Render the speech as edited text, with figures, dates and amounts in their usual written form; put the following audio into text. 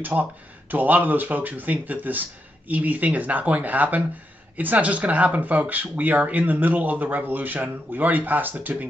Talk to a lot of those folks who think that this EV thing is not going to happen. It's not just going to happen, folks. We are in the middle of the revolution. We've already passed the tipping